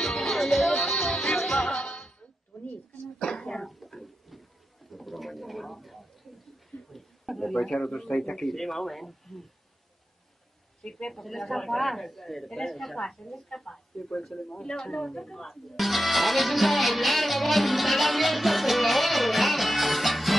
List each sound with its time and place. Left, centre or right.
0.0 s music: centre
3.2 s throat clearing: left
3.6 s a sound: centre
7.7 s speech: centre
8.5 s speech: centre
10.8 s speech: centre
11.1 s speech: centre
15.4 s speech: centre